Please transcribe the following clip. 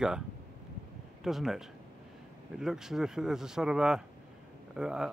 Doesn't it? It looks as if there's a sort of a